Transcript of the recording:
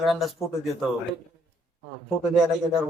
सगळ्यांनाच फोटो देतो. फोटो द्यायला गेल्यावर.